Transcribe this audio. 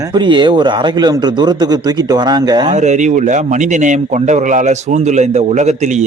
அப்படியே ஒரு அரை கிலோமீட்டர் தூரத்துக்கு தூக்கிட்டு வராங்க. ஆறு அறிவுல மனித நேயம் கொண்டவர்களால சூழ்ந்துள்ள இந்த உலகத்திலேயே.